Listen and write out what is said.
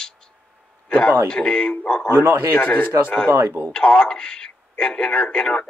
The Bible. Today, you're not here to discuss the Bible. Talk and.